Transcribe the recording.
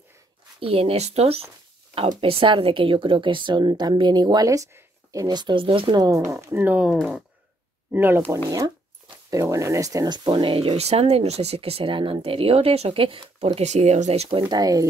Y en estos, a pesar de que yo creo que son también iguales, en estos dos no lo ponía. Pero bueno, en este nos pone Joy Sunday, no sé si es que serán anteriores o qué, porque si os dais cuenta,